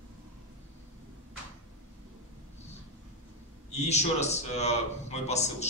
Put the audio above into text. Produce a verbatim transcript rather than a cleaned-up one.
И еще раз э, мой посыл.